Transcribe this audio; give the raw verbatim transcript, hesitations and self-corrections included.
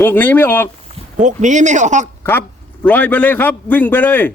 หกนี้ไม่ออก หกนี้ไม่ออก ครับลอยไปเลยครับ วิ่งไปเลย